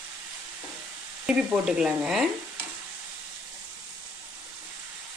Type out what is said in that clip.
திருப்பி போட்டுக்கலாங்க.